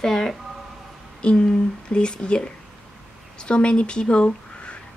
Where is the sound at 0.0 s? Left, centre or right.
Centre.